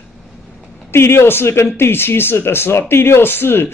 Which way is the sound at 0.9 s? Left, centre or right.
Left.